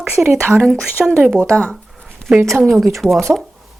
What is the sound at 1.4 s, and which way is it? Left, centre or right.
Speech, centre.